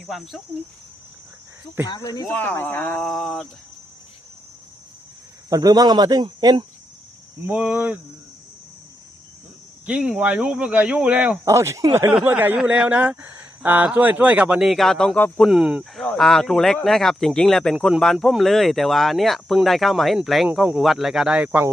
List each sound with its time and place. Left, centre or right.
0.1 s speech: centre
1.9 s speech: left
2.3 s speech: left
3.0 s speech: centre
5.5 s speech: right
7.5 s speech: centre
9.8 s speech: centre
11.4 s speech: right
12.2 s speech: right
12.6 s speech: centre
14.6 s speech: centre
15.4 s speech: centre
16.1 s speech: centre
21.3 s speech: centre